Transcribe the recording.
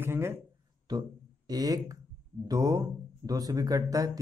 लिखेंगे तो 1 2 2 से भी कटता है।